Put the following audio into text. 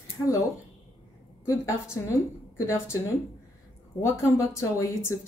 Hello, good afternoon, good afternoon. Welcome back to our YouTube.